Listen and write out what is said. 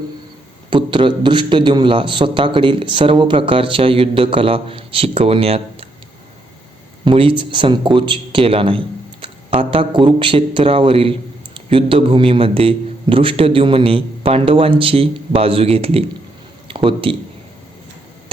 पुत्र धृष्टद्युम्नला स्वतःकडील सर्व प्रकारच्या युद्धकला शिकवण्यात मुळीच संकोच केला नाही. आता कुरुक्षेत्रावरील युद्धभूमीमध्ये धृष्टद्युम्नने पांडवांची बाजू घेतली होती.